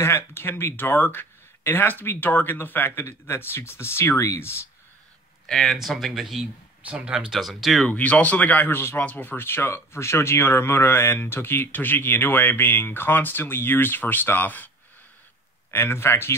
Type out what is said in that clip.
Can be dark, it has to be dark in the fact that that suits the series, and something that he sometimes doesn't do. He's also the guy who's responsible for Shoji Uemura and Toshiki Inoue being constantly used for stuff. And in fact, he's